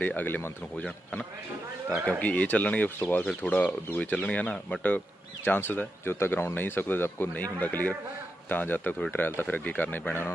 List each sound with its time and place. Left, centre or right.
0.0 s speech: left
2.0 s speech: left